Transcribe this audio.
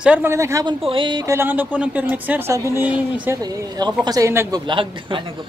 Sir, magandang hapon po. Eh, kailangan daw po ng permit, sir. Sabi ni sir, eh, ako po kasi ay nagbo-vlog. Ah,